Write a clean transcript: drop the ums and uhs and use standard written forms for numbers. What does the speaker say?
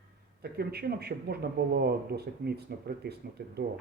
Таким чином, щоб можна було досить міцно притиснути до